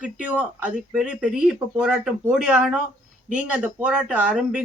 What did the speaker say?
கிட்டயும் அதுக்கு பெரிய பெரிய இப்போ போராட்டம் போடி ஆகணும். நீங்கள் அந்த போராட்டம் ஆரம்பி.